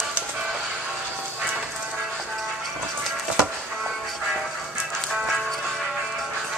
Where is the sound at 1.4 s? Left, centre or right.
Centre.